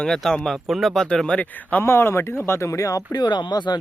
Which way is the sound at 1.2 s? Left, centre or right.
Left.